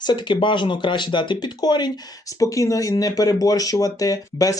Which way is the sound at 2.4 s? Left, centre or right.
Left.